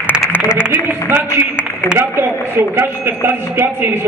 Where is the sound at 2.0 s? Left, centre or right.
Right.